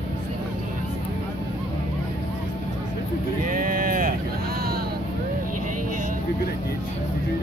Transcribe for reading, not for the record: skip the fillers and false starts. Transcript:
Yeah. You're good at ditch.